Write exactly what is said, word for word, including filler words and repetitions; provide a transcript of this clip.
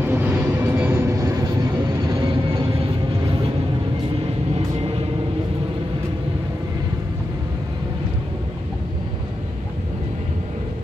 (no speech)